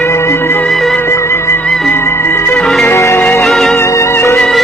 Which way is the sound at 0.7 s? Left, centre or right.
Centre.